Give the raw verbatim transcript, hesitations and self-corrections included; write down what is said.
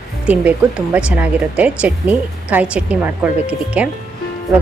ತಿನ್ನಬೇಕು, ತುಂಬ ಚೆನ್ನಾಗಿರುತ್ತೆ. ಚಟ್ನಿ, ಕಾಯಿ ಚಟ್ನಿ ಮಾಡ್ಕೊಳ್ಬೇಕು ಇದಕ್ಕೆ. ಇವಾಗ.